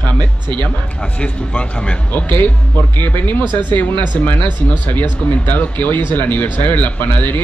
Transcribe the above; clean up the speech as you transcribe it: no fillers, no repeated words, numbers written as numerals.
Hamed, ¿se llama? Así es, Tu Pan Hamed. Ok, porque venimos hace unas semanas y nos habías comentado que hoy es el aniversario de la panadería.